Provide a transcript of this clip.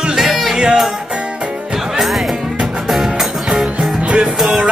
Lift me up before.